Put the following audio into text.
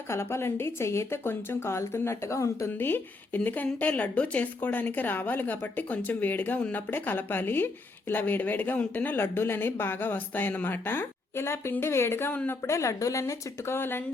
కలపాలండి. చెయ్యి అయితే కొంచెం కాలుతున్నట్టుగా ఉంటుంది. ఎందుకంటే లడ్డు చేసుకోవడానికి రావాలి కాబట్టి కొంచెం వేడిగా ఉన్నప్పుడే కలపాలి. ఇలా వేడివేడిగా ఉంటేనే లడ్డూలు అనేవి బాగా వస్తాయన్నమాట. ఇలా పిండి వేడిగా ఉన్నప్పుడే లడ్డూలన్నీ చుట్టుకోవాలండి.